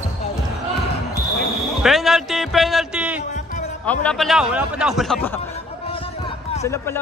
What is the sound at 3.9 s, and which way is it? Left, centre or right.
A man's voice, centre.